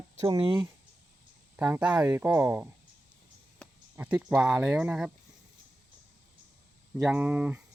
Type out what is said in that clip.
ช่วงนี้ ทางใต้ก็ อาทิตย์กว่าแล้วนะครับ ยัง